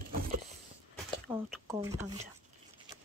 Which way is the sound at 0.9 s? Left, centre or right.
Centre.